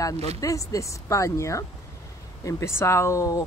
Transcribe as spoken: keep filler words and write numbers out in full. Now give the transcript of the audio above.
Desde España. He empezado.